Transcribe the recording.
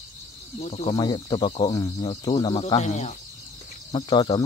Pov kov mas tus pov kov yog cub ntawd mas qab heev. Muab tso cov.